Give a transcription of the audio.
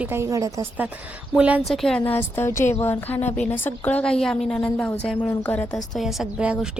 काही घडत असतात. मुलांचं खेळणं असतं, जेवण, खाणं पिणं सगळं काही आम्ही नणंद भाऊजाई मिळून करत असतो या सगळ्या गोष्टी.